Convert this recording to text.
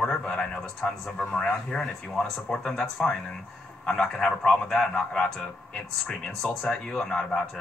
But I know there's tons of them around here, and if you want to support them, that's fine. And I'm not going to have a problem with that. I'm not about to scream insults at you. I'm not about to.